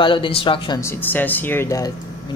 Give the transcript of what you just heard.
Follow the instructions. It says here that we